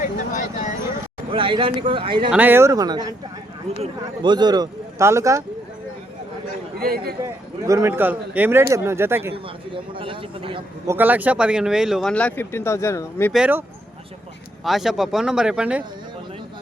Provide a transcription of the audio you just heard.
అన్న, ఏ ఊరు మన? బూజూరు, తాలూకా గుర్మిట్కల్. ఏం రేట్ చెప్పినావు జతకి? 1,15,000, 1,15,000. మీ పేరు? ఆశప్ప. ఫోన్ నెంబర్ చెప్పండి.